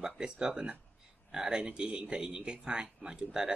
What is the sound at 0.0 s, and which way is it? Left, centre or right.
A man's voice, centre.